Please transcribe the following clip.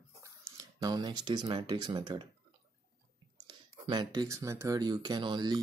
Now next is matrix method. Matrix method you can only